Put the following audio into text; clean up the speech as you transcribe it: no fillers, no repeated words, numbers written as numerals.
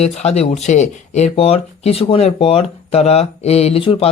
ছাদে উঠছে। এরপর কিছুক্ষণের পর তারা এই লিচুর পাতা।